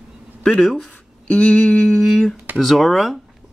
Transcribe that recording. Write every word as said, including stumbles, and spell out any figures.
Bidoof, E Zora.